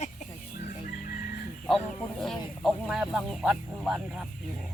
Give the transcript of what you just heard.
Ông pun eng, ông me băng bắt ban rap yu.